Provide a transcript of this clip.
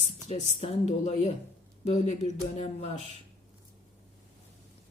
Stresten dolayı böyle bir dönem var.